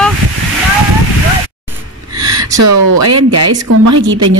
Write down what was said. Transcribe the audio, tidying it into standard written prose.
So, ayan guys, kung makikita nyo